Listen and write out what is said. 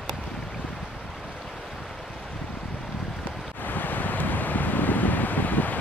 (no speech)